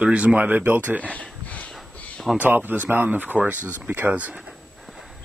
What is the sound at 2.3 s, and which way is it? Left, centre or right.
Speech, right.